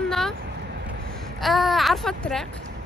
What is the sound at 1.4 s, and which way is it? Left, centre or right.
A woman's voice, centre.